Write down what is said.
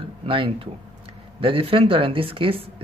9-2. The defender in this case